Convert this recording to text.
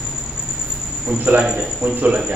Muncul lagi deh, muncul lagi.